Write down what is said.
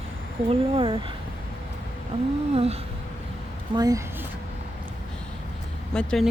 Color. Ah. My turning.